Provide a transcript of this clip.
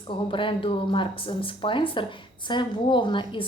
Бренду Marks Spencer. Це вовна із